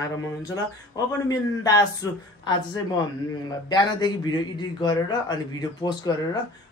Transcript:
आराम हुनुहुन्छ होला। म पनि बिन्दास छु। आज चाहिँ म बिहानदेखि भिडियो एडिट गरेर अनि भिडियो पोस्ट गरेर।